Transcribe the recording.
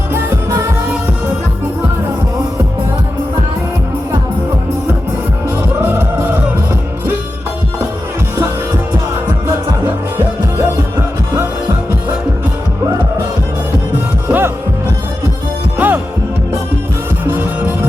กันไหม รักที่ทรหดเกินไปกับคนคนหนึ่ง เออ เออ